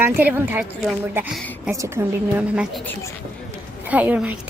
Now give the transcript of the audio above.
Ben telefonu ters tutuyorum burada. Nasıl çekiyorum bilmiyorum. Hemen tutayım. Kayıyorum artık.